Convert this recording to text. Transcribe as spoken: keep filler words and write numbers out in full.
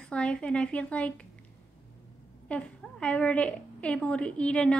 Life, and I feel like if I were to able to eat enough.